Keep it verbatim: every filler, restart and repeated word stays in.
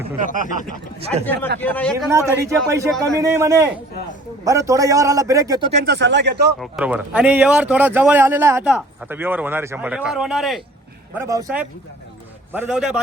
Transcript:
गिरणा थडीचे पैसे कमी नाही म्हणे. बरं, थोडा व्यवहाराला ब्रेक घेतो, त्यांचा सल्ला घेतो. हो, बरोबर. आणि व्यवहार थोडा जवळ आलेला आहे आता. आता व्यवहार होणार आहे शंभर टक्का. व्यवहार होणार आहे. बरं भाऊसाहेब, बरं जाऊ द्या.